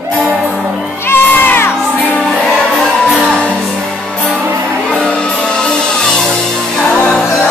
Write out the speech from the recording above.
Yeah!